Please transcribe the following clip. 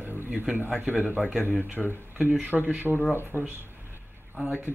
You can activate it by getting it to, can you shrug your shoulder up for us? And I can